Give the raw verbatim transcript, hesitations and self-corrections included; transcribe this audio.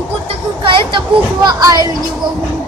Будто какая-то буква А у него.